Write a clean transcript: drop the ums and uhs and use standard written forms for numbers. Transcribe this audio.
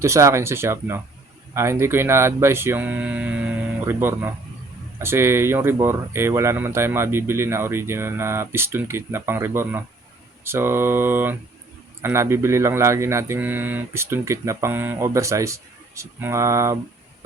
Ito sa akin sa shop, no. Hindi ko ina-advise yung rebore, no. Kasi yung rebore, eh wala naman tayong mabibili na original na piston kit na pang rebore, no. So, ang nabibili lang lagi nating piston kit na pang oversize, mga